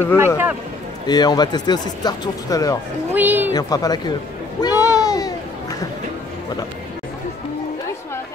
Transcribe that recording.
Macabre. Et on va tester aussi Star Tour tout à l'heure. Oui. Et on fera pas la queue. Non. Voilà.